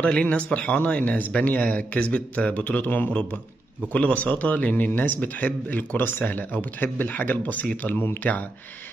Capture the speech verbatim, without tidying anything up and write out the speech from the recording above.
ليه الناس فرحانة إن أسبانيا كسبت بطولة أمم أوروبا؟ بكل بساطة لأن الناس بتحب الكرة السهلة أو بتحب الحاجة البسيطة الممتعة.